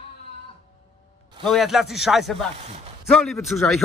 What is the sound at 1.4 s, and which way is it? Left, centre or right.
A man's voice, centre.